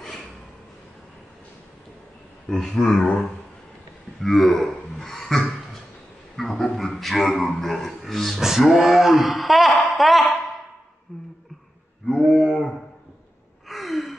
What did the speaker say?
That's me, right? Yeah. You're a McJuggerNutt. Enjoy your.